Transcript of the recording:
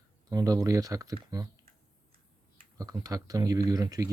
Bunu da buraya taktık mı? Bakın, taktığım gibi görüntü.